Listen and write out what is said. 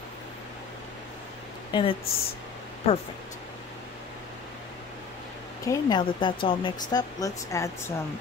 And it's perfect. Okay, now that that's all mixed up, let's add some